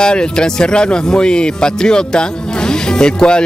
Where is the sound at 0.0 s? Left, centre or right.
Left.